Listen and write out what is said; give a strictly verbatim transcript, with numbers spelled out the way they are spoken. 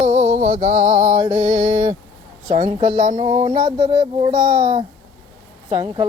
વગાડે. શંખલાનો નાદ રે ભોળા, શંખલા.